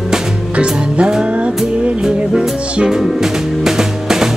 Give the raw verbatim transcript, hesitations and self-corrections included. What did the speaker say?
'Cause I love being here with you.